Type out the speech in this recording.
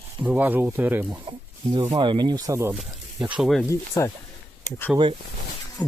Виважувати рибу. Не знаю, мені все добре. Якщо ви.